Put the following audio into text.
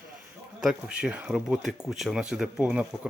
Так вообще роботи куча. У нас іде повна.